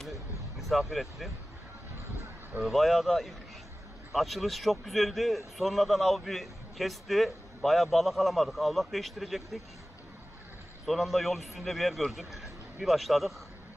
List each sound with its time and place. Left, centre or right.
0.6 s speech: centre
2.6 s a man's voice: centre
10.9 s a man's voice: centre